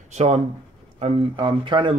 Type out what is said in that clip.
So I'm trying to